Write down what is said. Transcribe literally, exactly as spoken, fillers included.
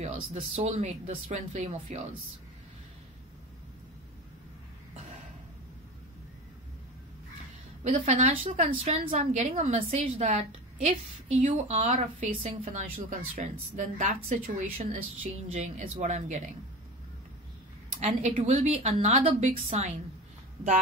Yours, the soulmate, the twin flame of yours. With the financial constraints, I'm getting a message that if you are facing financial constraints, then that situation is changing, is what I'm getting. And it will be another big sign that